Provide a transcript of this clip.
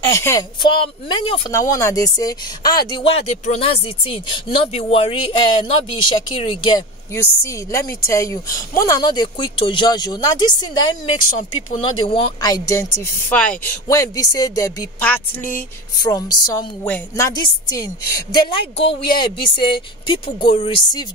For many of una one dey say, ah, the way I dey pronounce the thing, not be Warri, not be Itsekiri girl. You see, let me tell you, Mona no dey quick to judge you. Now this thing that make some people not they want identify when be say they be partly from somewhere. Now this thing, they like go where be say people go receive.